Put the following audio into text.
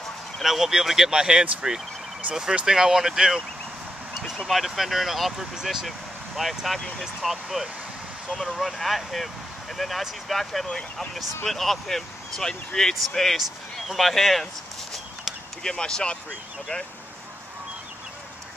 And I won't be able to get my hands free. So the first thing I want to do is put my defender in an awkward position by attacking his top foot. So I'm going to run at him, and then as he's backpedaling, I'm going to split off him so I can create space for my hands to get my shot free, okay?